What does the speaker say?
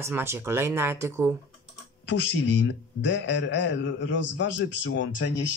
Macie kolejny artykuł. Puszylin, DRL rozważy przyłączenie się.